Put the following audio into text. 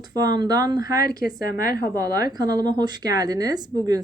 Mutfağımdan herkese merhabalar. Kanalıma hoş geldiniz. Bugün